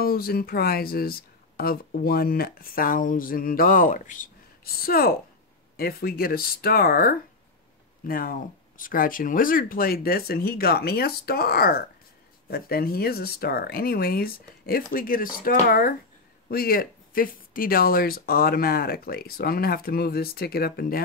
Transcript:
Prizes of $1,000. So, if we get a star, now Scratchin' Wizard played this and he got me a star. But then he is a star. Anyways, if we get a star, we get $50 automatically. So I'm going to have to move this ticket up and down.